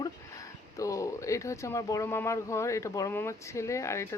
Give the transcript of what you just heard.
তো এটা হচ্ছে আমার বড় মামার ঘর, এটা বড় মামার ছেলে, আর এটা।